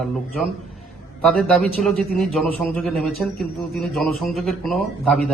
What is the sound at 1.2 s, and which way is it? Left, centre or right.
A man's voice, centre.